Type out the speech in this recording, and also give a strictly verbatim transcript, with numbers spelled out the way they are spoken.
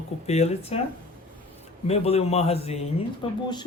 Купили це. Ми були в магазині з бабусею.